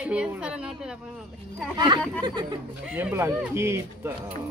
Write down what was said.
Solo nosotros la podemos ver. Bien blanquita.